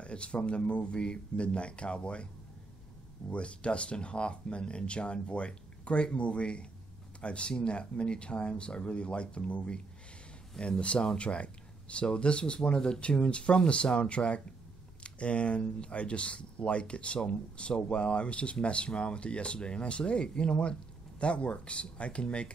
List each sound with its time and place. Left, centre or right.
0.0 s speech: left
3.3 s speech: left